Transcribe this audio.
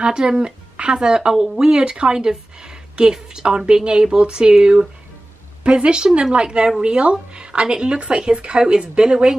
Adam has a weird kind of gift on being able to position them like they're real, and it looks like his coat is billowing.